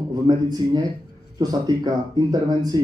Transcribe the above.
V medicíne, čo sa týka intervencií.